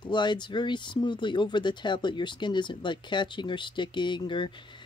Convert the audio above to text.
Glides very smoothly over the tablet. Your skin isn't like catching or sticking or